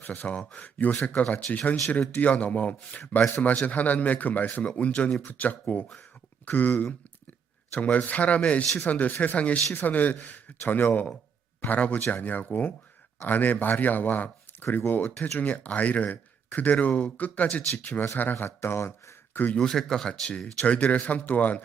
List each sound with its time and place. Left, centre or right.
0.0 s a man's voice: left
18.4 s speech: left
19.5 s speech: centre; by 21.6 s left